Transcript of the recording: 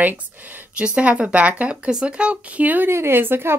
Just to have a backup, because look how cute it is. Look how